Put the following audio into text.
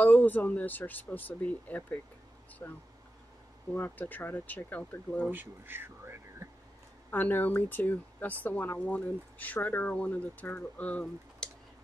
Glows on this are supposed to be epic, so we'll have to try to check out the glow. I wish it was Shredder. I know, me too. That's the one I wanted. Shredder or one of the turtle.